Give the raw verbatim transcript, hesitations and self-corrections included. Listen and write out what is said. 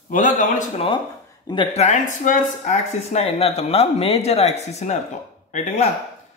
முதல் கவனிச்சுக்கணும், இந்த டிரான்ஸ்வர்ஸ் ஆக்சிஸ்னா என்ன அர்த்தம்னா மேஜர் ஆக்சிஸ்னு அர்த்தம், ரைட்டுங்களா?